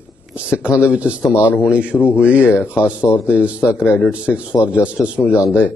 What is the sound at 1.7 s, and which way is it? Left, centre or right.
Speech, right.